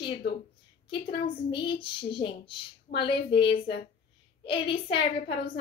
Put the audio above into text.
Que transmite, gente, uma leveza. Ele serve para usar.